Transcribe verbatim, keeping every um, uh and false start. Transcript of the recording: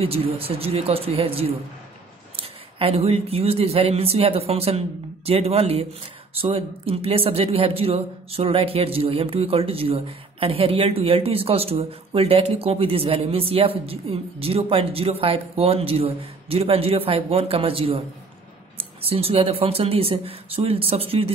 zero, so zero equals to here zero, and we will use this value, means we have the function z only, so in place of z we have zero, so we'll write here zero, m two equal to zero, and here L two, L two is equals to, we'll directly copy this value, means f zero point zero five one zero, zero point zero five one comma zero. Since we have the function this, so we'll substitute this.